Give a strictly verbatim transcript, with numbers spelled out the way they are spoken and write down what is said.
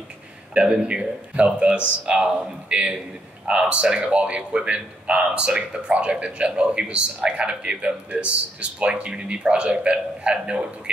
Devin here helped us um, in um, setting up all the equipment, um, setting up the project in general. He was, I kind of gave them this just blank Unity project that had no implications.